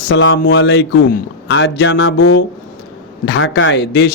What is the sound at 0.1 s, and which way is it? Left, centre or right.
A man's voice, left.